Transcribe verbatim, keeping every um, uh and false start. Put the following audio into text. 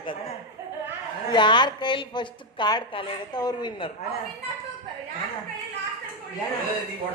ಯಾರ ಕೈಲಿ first card ಖಾಲಿ ಆಗುತ್ತೆ ಅವ್ರು ವಿನ್ನರ್.